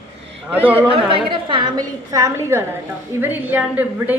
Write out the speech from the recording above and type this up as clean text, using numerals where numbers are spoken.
അതുള്ളതുകൊണ്ടാണ്. ഭയങ്കര ഫാമിലി ഗേളാ കേട്ടോ. ഇവരില്ലാണ്ട് ഇവിടെ.